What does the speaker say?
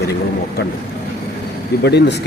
കാര്യങ്ങളും ഒക്കെ ഉണ്ട്. ഇവിടെ.